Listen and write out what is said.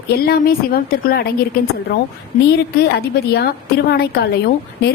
எல்லாமே சிவத்திற்குள்ள அடங்கியிருக்குன்னு சொல்கிறோம். நீருக்கு அதிபதியாக திருவானைக்காலையும்,